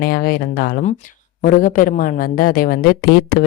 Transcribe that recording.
இருந்தாலும் முருகப்பெருமான் வந்து அதை வந்து தீர்த்து.